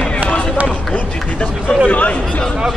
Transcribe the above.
თამაში ორჯერ დედას მიწა ვერ დაიღო.